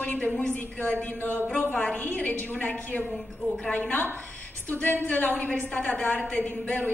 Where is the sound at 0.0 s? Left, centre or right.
Left.